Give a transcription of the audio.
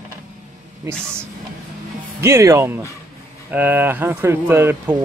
Miss. Girion. Han skjuter på